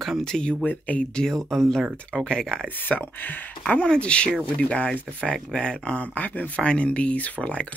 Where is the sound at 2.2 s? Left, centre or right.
Centre.